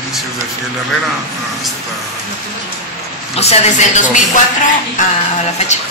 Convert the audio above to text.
Inicios de Fidel Herrera hasta... O sea, desde el 2004 a la fecha.